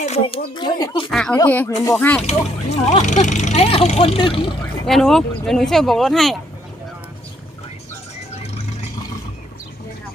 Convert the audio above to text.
อ่ะโอเคหนูโบกให้ ให้เอาคนดึง เดี๋ยวหนูช่วยโบกรถให้